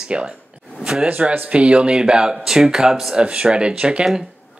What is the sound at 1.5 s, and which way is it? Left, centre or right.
Speech, right.